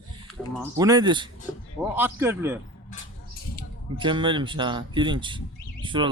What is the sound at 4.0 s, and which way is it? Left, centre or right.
Speech, centre.